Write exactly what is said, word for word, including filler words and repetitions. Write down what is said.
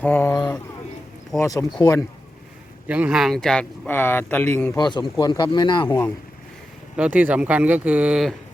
พอ พอสมควร ยังห่างจากอ่าตลิ่งพอสมควรครับไม่น่าห่วง แล้วที่สำคัญก็คือ